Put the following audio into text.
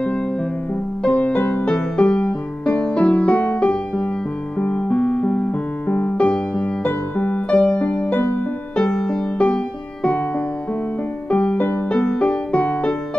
(no speech)